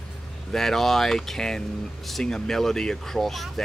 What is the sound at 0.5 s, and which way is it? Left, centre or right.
Speech, centre.